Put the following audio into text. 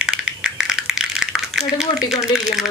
കടുക് പൊട്ടിക്കൊണ്ടിരിക്കുമ്പോൾ